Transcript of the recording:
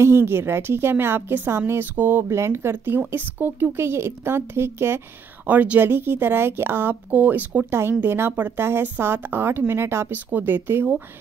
नहीं गिर रहा है, ठीक है। मैं आपके सामने इसको ब्लेंड करती हूँ इसको, क्योंकि ये इतना थिक है और जेली की तरह है कि आपको इसको टाइम देना पड़ता है। 7-8 मिनट आप इसको देते हो।